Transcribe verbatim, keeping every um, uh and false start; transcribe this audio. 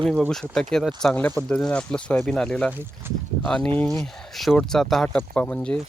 तुम्ही बघू शकता की आता चांगल्या पद्धतीने आपलं सोयाबीन आलेलं आहे आणि शेवटचा आता हा टप्पा म्हणजे.